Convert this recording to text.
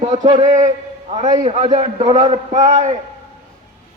বছরে $2,500 পায়।